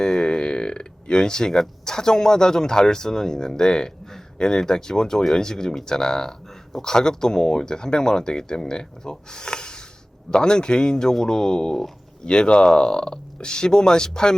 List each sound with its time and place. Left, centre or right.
0.0 s speech: centre